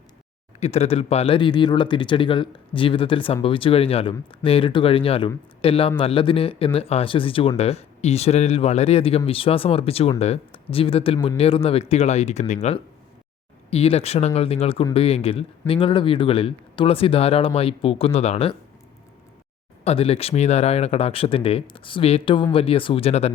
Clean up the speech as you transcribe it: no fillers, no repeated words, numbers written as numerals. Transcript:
ഇത്തരത്തിൽ പല രീതിയിലുള്ള തിരിച്ചടികൾ ജീവിതത്തിൽ സംഭവിച്ചു കഴിഞ്ഞാലും നേരിട്ടു കഴിഞ്ഞാലും എല്ലാം നല്ലതിന് എന്ന് ആശ്വസിച്ചുകൊണ്ട് ഈശ്വരനിൽ വളരെയധികം വിശ്വാസമർപ്പിച്ചുകൊണ്ട് ജീവിതത്തിൽ മുന്നേറുന്ന വ്യക്തികളായിരിക്കും നിങ്ങൾ. ഈ ലക്ഷണങ്ങൾ നിങ്ങൾക്കുണ്ട് എങ്കിൽ നിങ്ങളുടെ വീടുകളിൽ തുളസി ധാരാളമായി പൂക്കുന്നതാണ്. അത് ലക്ഷ്മി നാരായണ കടാക്ഷത്തിന്റെ ഏറ്റവും വലിയ സൂചന തന്നെ.